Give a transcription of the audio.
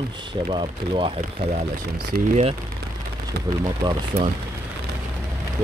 الشباب كل واحد خذاله شمسية. شوف المطر شلون.